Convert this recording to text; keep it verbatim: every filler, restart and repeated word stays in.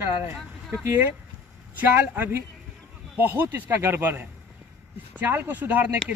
करा रहे हैं, क्योंकि ये चाल अभी बहुत इसका गड़बड़ है। इस चाल को सुधारने के।